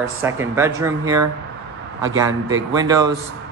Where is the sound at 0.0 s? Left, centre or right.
Centre.